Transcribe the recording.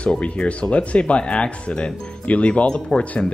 Over here. So let's say by accident you leave all the ports in